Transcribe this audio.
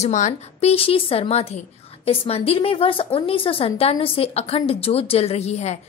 यजमान पीसी शर्मा थे। इस मंदिर में वर्ष 1997 से अखंड जोत जल रही है।